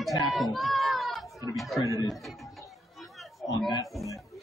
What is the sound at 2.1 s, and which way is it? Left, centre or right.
Speech, centre.